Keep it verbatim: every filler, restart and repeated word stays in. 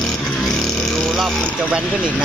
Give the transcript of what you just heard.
ดูรอบมันจะแว้นขึ้นอีกนะ